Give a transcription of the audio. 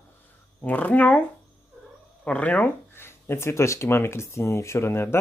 Мурняу. Мурняу. Я цветочки маме Кристине вчора не отдав.